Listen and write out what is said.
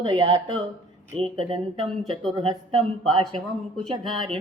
प्रचोदयात्. एकदन्तं चतुर्हस्तं पाशवं कुशधारिणम्.